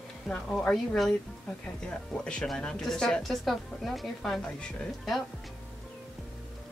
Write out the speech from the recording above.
No. Oh, are you really? Okay. Yeah. What, should I not do this yet? Just go. No, you're fine. Are you sure? Yep.